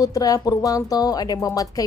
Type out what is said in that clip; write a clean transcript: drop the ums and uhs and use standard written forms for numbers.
Putra Purwanto, ada Muhammad.